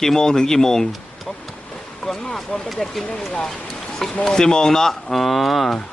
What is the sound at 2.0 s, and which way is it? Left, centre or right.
Speech, left.